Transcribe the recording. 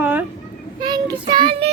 Hangisi?